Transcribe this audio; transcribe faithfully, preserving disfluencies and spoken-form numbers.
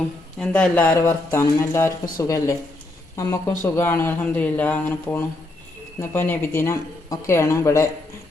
എന്താ എല്ലാവരും വർത്താനം? എല്ലാവർക്കും സുഖമല്ലേ? നമുക്കും സുഖമാണ്, അൽഹംദുലില്ലാ, അങ്ങനെ പോണു. ഇന്നിപ്പോൾ നബിദിനം ഒക്കെയാണ് ഇവിടെ.